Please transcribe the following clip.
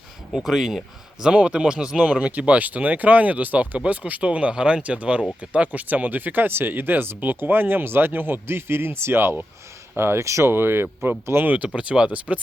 Україні. Замовити можна за номером, який бачите на екрані, доставка безкоштовна, гарантія 2 роки. Також ця модифікація йде з блокуванням заднього диференціалу. Якщо ви плануєте працювати з прицепом,